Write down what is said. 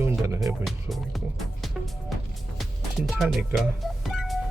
시운전을 해 보실 수가 있고, 신차니까.